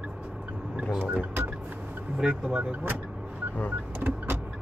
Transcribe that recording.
हो गई। ब्रेक दबा दो एक बार।